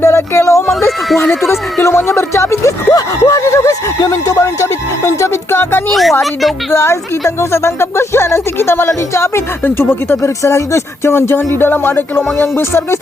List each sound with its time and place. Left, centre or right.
0.0 s music: left
1.5 s speech: left
2.9 s snicker: left
4.0 s music: left
5.9 s a sound: centre
6.7 s speech: left